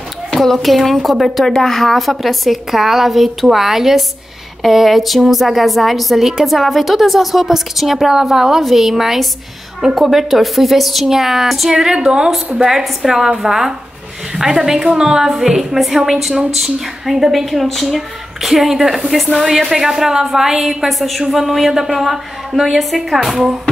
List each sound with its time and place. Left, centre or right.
0.4 s a woman's voice: centre
1.4 s a woman's voice: centre